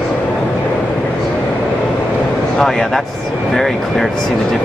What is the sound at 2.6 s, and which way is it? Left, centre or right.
Speech, centre.